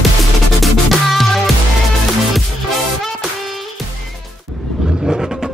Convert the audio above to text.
(no speech)